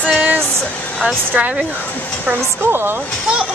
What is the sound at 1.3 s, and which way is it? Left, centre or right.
Speech, right.